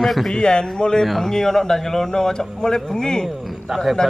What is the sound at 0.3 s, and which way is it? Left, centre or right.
Speech, left.